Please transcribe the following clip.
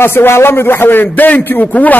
Waa la mid waxa weeyaan deynkii uu kugu lahaa.